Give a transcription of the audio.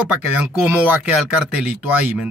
Para que vean cómo va a quedar el cartelito ahí, ¿me